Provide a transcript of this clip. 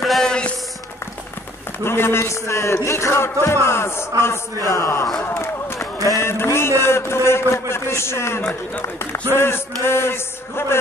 Place, drugie miejsce Diethart Thomas, Austria. And winner today competition, first place, Hubert.